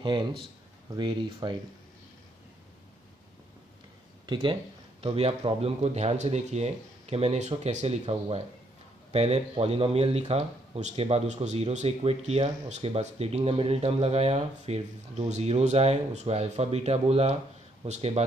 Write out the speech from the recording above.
Hence verified. ठीक है, तो अभी आप प्रॉब्लम को ध्यान से देखिए कि मैंने इसको कैसे लिखा हुआ है। पहले पॉलिनोमियल लिखा, उसके बाद उसको ज़ीरो से इक्वेट किया, उसके बाद splitting the middle term लगाया, फिर दो ज़ीरोज़ आए, उसको अल्फ़ा बीटा बोला, उसके बाद।